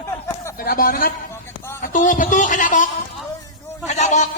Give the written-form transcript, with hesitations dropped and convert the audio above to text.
ขยับบอกนะครับ ประตูขยับบอก ขยับบอก